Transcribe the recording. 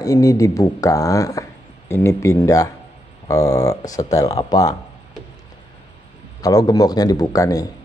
Ini dibuka, ini pindah setel apa? Kalau gemboknya dibuka nih.